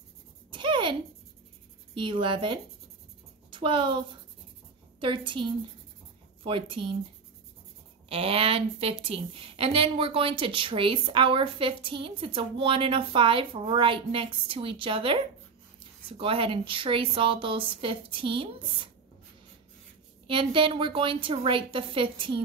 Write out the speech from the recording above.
10, 11, 12, 13, 14, and 15. And then we're going to trace our 15s. It's a 1 and a 5 right next to each other. So go ahead and trace all those 15s. And then we're going to write the 15s.